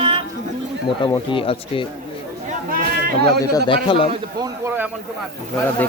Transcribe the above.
মোটামুটি আজকে আমরা যেটা দেখালাম, আপনারা।